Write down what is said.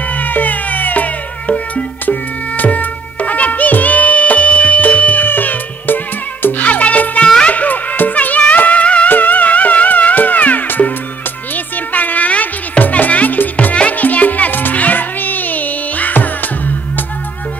Ada asalnya sagu sayang. Disimpan lagi, disimpan lagi, disimpan lagi di atas piring.